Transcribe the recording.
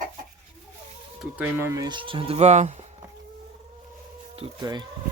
Tutaj mamy jeszcze dwa. Tutaj.